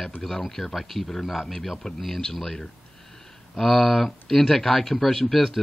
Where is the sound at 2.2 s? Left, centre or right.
Centre.